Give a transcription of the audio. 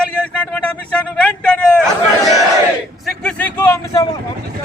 చేసినటువంటి అమిత్ షాను వెంటనే. సిగ్గు సిగ్గు అమిత్ షా.